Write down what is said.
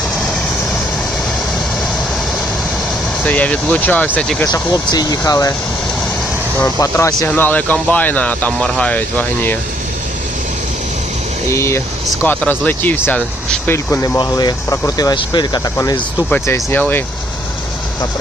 Це я відлучався, тільки що хлопці їхали. По трасі гнали комбайна, а там моргають вогні. І скат розлетівся, шпильку не могли. Прокрутилась шпилька, так вони з ступиця зняли. Та.